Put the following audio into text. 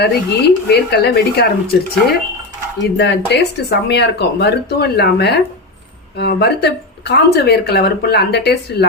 கருகி வேர்க்கடலை வெடிக்க ஆரம்பிச்சிருச்சு. இந்த டேஸ்ட் செம்மையாக இருக்கும். வறுத்தும் இல்லாமல் வறுத்த காஞ்ச வேர்க்கடலை வறுப்புல அந்த டேஸ்ட்.